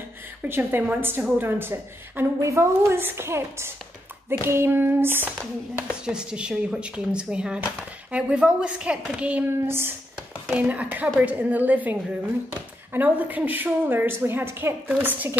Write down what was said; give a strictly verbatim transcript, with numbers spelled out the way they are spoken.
Which of them wants to hold on to it? And we've always kept the games, that's just to show you which games we had. Uh, we've always kept the games in a cupboard in the living room, and all the controllers, we had kept those together.